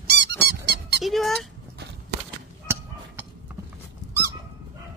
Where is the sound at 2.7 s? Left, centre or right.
Centre.